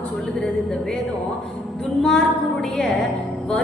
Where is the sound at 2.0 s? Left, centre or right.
Centre.